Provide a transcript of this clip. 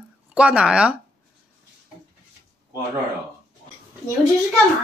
挂哪呀？挂这儿呀。你们这是干嘛？